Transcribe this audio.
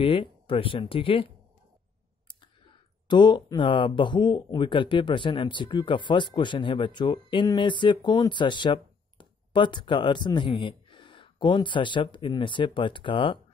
प्रश्न, ठीक है। तो बहुविकल्पीय प्रश्न MCQ का फर्स्ट क्वेश्चन है बच्चों, इनमें से कौन सा शब्द पथ का अर्थ नहीं है? कौन सा शब्द इनमें से पथ का